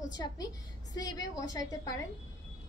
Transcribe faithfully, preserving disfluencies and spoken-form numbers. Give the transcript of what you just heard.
হচ্ছে আপনি স্লিভে বসাইতে পারেন।